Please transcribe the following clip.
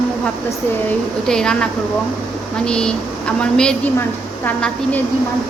ভাবতেছে ওইটাই রান্না করব, মানে আমার মেয়ের ডিমান্ড, তার নাতিনের ডিমান্ড।